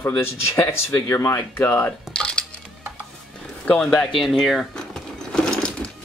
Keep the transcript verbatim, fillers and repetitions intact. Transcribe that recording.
For this Jakks figure, my God. Going back in here.